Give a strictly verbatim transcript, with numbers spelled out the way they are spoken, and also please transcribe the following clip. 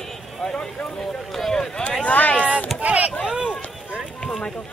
Nice. Get it. Come on, Michael.